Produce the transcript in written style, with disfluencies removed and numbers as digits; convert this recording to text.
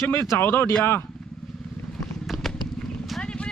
没找到你啊！